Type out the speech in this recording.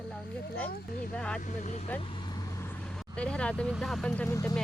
लावून घेतलाय. ही बघा आतमधली पण. तर ह्याला आता मी 10-15 मिनटं.